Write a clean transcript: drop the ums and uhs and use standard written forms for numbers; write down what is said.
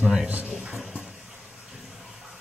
Nice.